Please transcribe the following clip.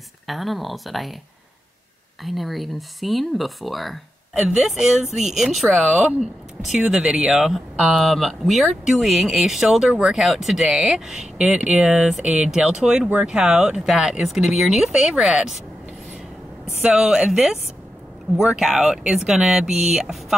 Animals that I never even seen before. This is the intro to the video. We are doing a shoulder workout today. It is a deltoid workout that is going to be your new favorite. So this workout is going to be